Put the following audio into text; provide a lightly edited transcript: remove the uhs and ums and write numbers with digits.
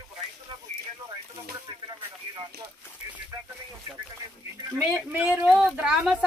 మీరు గ్రామ.